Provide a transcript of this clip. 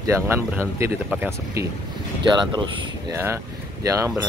Jangan berhenti di tempat yang sepi, jalan terus ya. Jangan berhenti.